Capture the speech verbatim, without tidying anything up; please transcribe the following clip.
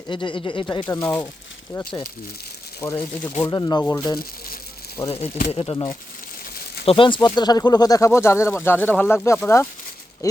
এই যে এই যে এটা এটা নাও, ঠিক আছে। পরে এই যে গোল্ডেন নাও, গোল্ডেন। পরে এই যে এটা নাও। তো ফ্রেন্ডস, প্রত্যেকটা শাড়ি খুলে খুলে দেখাবো, যার যেটা যার যেটা ভালো লাগবে আপনারা।